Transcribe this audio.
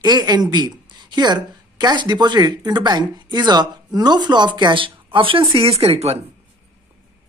A and B. Here, cash deposited into bank is a no flow of cash. Option C is correct one.